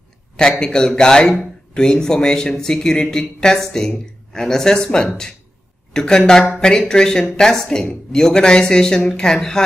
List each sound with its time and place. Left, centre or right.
0.4 s speech: centre